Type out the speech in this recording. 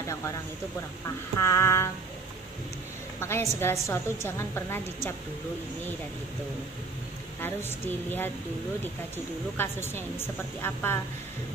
Kadang orang itu kurang paham. Makanya segala sesuatu jangan pernah dicap dulu ini dan itu. Harus dilihat dulu, dikaji dulu kasusnya ini seperti apa.